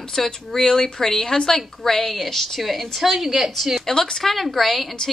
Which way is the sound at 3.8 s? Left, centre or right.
Centre.